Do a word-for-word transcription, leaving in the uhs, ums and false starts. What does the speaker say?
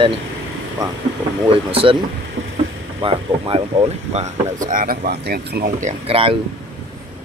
នេះបាទប្រាំមួយម៉ាស៊ីនបាទពុកម៉ែបងប្អូនបាទនៅស្អាតណាបាទទាំងក្នុងទាំងក្រៅ។